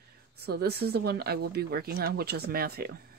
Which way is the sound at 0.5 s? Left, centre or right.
Right.